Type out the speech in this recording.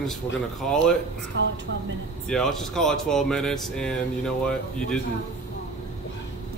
We're gonna call it. Let's call it 12 minutes. Yeah, let's just call it 12 minutes, and you know what? You didn't.